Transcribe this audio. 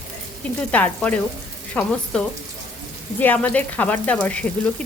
কিন্তু তারপরেও সমস্ত যে আমাদের খাবার দাবার সেগুলো।